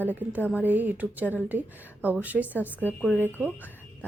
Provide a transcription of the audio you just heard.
তাহলে কিন্তু আমার এই ইউটিউব চ্যানেলটি অবশ্যই সাবস্ক্রাইব করে রেখো।